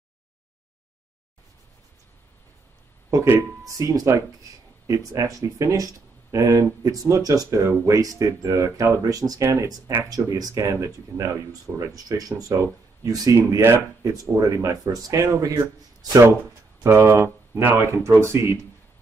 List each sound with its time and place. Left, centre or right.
3.6 s speech: right
9.4 s speech: right
9.7 s speech: right
13.6 s speech: right
14.1 s speech: right
16.8 s speech: right